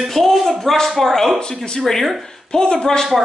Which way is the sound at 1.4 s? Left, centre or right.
Left.